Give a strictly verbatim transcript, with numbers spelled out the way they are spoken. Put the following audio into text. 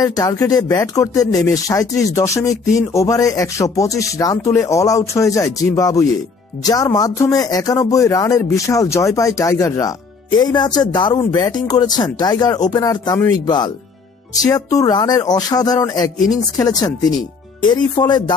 টার্গেটে ব্যাট করতে নেমে সাঁইত্রিশ দশমিক তিন ওভারে একশো পঁচিশ রান তুলে অল আউট হয়ে যায় জিম্বাবুয়ে, যার মাধ্যমে একানব্বই রানের বিশাল জয় পায় টাইগাররা। এই ম্যাচে দারুণ ব্যাটিং করেছেন টাইগার ওপেনার তামিম ইকবাল। ছিয়াত্তর রানের অসাধারণ এক ইনিংস খেলেছেন তিনি। এরই ফলে।